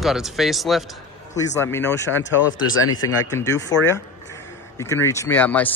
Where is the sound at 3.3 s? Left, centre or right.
Centre.